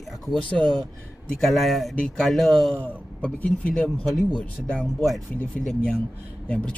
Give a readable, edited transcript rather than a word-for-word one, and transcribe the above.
Aku rasa di kala pembikin filem Hollywood sedang buat filem-filem yang.